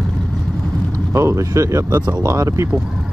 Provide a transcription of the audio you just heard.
Holy shit, yep, that's a lot of people.